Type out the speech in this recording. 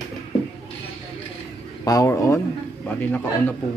Power on. Bali naka-on na po.